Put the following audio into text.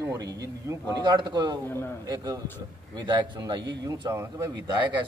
हो रही है, ये यूं को नहीं गाड़ तो एक विधायक चुनना, ये यूं चाहो कि भाई विधायक।